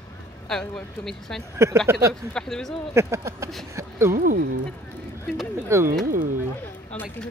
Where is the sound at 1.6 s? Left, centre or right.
Right.